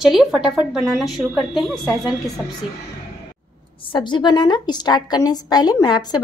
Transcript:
चलिए फटाफट बनाना शुरू करते हैं सहजन की सब्ज़ी। सब्ज़ी बनाना स्टार्ट करने से पहले मैं आपसे